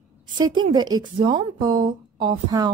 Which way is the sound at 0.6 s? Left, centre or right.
Centre.